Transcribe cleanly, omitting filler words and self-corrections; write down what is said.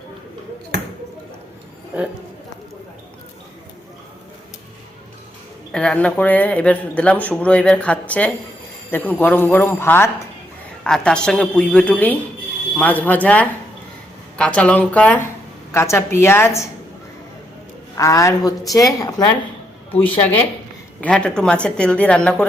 রান্না করে এবার দিলাম, শুভ্র এবার খাচ্ছে। দেখুন গরম গরম ভাত, আর তার সঙ্গে পুঁই বেটুলি, মাছ ভাজা, কাঁচা লঙ্কা, কাঁচা পেঁয়াজ, আর হচ্ছে আপনার পুঁই শাকের ঘ্যাট, একটু মাছের তেল দিয়ে রান্না করে।